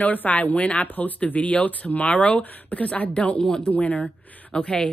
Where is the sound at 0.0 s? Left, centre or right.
Left.